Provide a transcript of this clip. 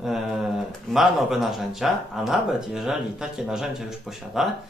ma nowe narzędzia, a nawet jeżeli takie narzędzia już posiada,